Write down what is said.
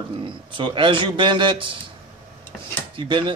So as you bend it, if you bend it